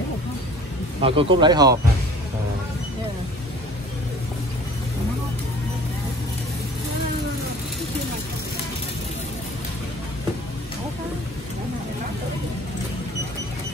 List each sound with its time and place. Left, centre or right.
1.0 s speech: centre